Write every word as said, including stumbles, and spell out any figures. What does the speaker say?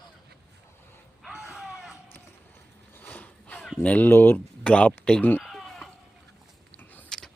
Nellore grafting.